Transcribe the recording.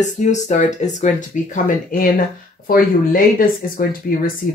This new start is going to be coming in for you ladies, is going to be receiving.